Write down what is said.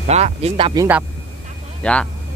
Đó, diễn tập, diễn tập. Dạ.